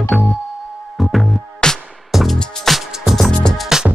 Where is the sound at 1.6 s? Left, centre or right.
Centre.